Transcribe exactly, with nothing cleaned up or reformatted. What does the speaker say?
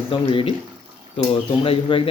একদম রেডি। তো তোমরা এইভাবে একদিন।